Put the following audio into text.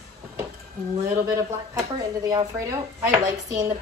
A little bit of black pepper into the Alfredo. I like seeing the